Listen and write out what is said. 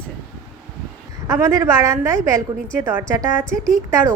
আমাদের বারান্দায় ব্যালকনির যে দরজাটা আছে ঠিক তার